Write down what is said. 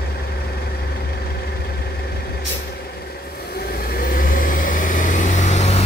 (no speech)